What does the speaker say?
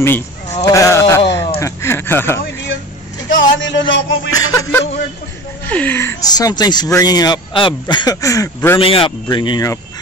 Me. Oh. Oh, hindi yun. Ikaw, ha, niloloko mo yung mga viewer ko. Something's bringing up, bringing up.